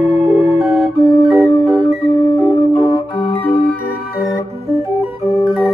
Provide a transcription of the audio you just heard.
(no speech)